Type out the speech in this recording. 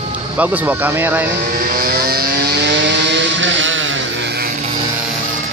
Bagus bawa kamera ini.